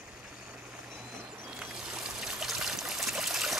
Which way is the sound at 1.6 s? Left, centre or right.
Centre.